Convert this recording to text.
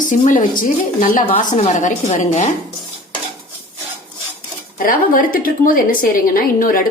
சிம்மில் வச்சு நல்லா வாசனை வர வரைக்கும் வருங்க. ரவை வறுத்துட்டு இருக்கும்போது என்ன செய்யறீங்கன்னா, இன்னொரு அடுப்பு.